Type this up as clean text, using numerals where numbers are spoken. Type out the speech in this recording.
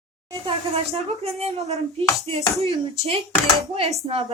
Evet arkadaşlar, bakın elmalarım pişti, suyunu çekti. Bu esnada